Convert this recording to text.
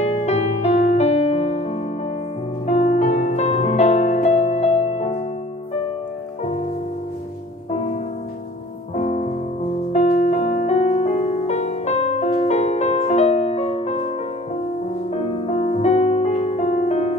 (no speech)